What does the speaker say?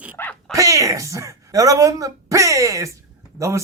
Peace! 여러분, peace! 너무.